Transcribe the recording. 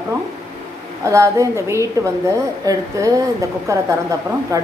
அப்புறம் அதாவது இந்த வெயிட்டு வந்து எடுத்து இந்த குக்கரை திறந்த அப்புறம்.